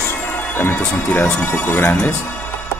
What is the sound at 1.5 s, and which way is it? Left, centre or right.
Speech, left.